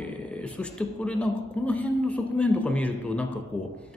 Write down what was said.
そしてこれなんかこの辺の側面とか見ると、なんかこう。